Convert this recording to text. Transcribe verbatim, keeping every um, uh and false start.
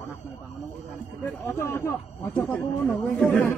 Ojo, ojo. Ojo kok ngono kowe.